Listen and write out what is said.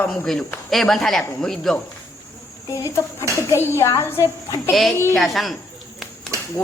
હું ગયેલું. એ બંધ થા લ્યા તું, હું ગીત ગાઉં. तेरी तो फट गई यार से फट એ गई. ફેશન.